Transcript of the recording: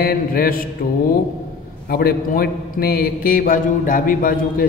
Raise to, આપણે પોઈન્ટને એકેય બાજુ, ડાબી બાજુ કે